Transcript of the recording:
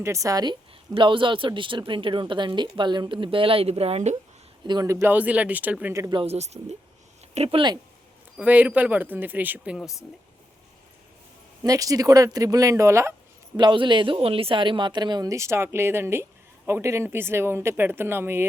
Printed sari, blouse also digital printed ఉంటుందండి. భలే ఉంటుంది. బేలా ఇది బ్రాండ్. ఇదిగోండి, బ్లౌజ్ ఇలా digital printed blouse వస్తుంది. 999, 1000 రూపాయలు పడుతుంది, ఫ్రీ షిప్పింగ్ వస్తుంది. నెక్స్ట్ ఇది కూడా 999 డోలా. బ్లౌజ్ లేదు, ఓన్లీ శారీ మాత్రమే ఉంది. స్టాక్ లేదండి. ఒకటి రెండు పీసులు ఏవో ఉంటే పెడుతున్నాము. ఏ.